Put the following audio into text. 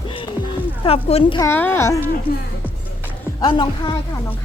ขอบคุณค่ะ เออหนองคายค่ะหนอง